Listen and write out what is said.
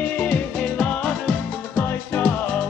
Lanu.